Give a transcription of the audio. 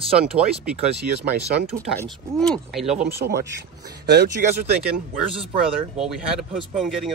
Son twice because he is my son two times. I love him so much. And I know what you guys are thinking, where's his brother? Well, we had to postpone getting